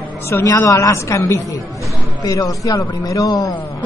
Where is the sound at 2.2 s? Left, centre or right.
Left.